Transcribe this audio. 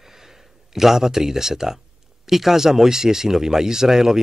Glava 30. I kaza Mojsije sinovima Izraelovim.